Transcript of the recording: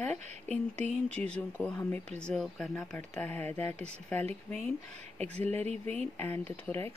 है। इन तीन चीज़ों को हमें प्रिजर्व करना पड़ता है, that is cephalic vein, axillary vein and the thorax।